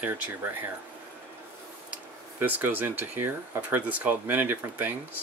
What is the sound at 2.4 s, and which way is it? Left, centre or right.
Speech, right.